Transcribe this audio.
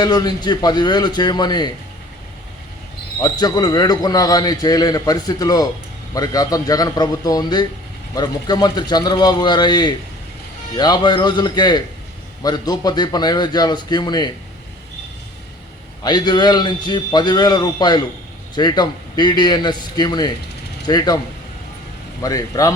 నుంచి 10,000 చేయమని అర్చకులు వేడుకున్నా కానీ చేయలేని పరిస్థితిలో మరి గతం జగన్ ప్రభుత్వం ఉంది. మరి ముఖ్యమంత్రి చంద్రబాబు గారు అయ్యి 50 రోజులకే మరి ధూపదీప నైవేద్యాల స్కీముని 5,000 నుంచి 10,000 రూపాయలు చేయటం, DDNS స్కీముని చేయటం మరి.